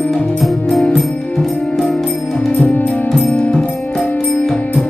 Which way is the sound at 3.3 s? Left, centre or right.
Centre.